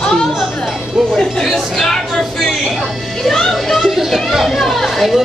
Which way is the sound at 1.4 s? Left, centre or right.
Centre.